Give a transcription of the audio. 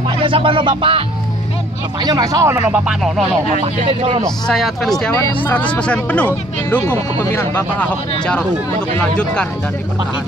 Bapaknya siapa no bapak? Bapaknya no sono no bapak no no no. Bapak kita di sono no. Saya Adven Setiawan 100% penuh mendukung kepemimpinan Bapak Ahok Djarot untuk dilanjutkan dan dipertahankan.